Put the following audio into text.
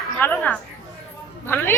ভালো না, ভালো।